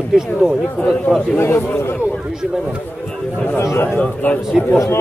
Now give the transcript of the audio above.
Otišli dole, niko da prati. Više mene. Svi pošli.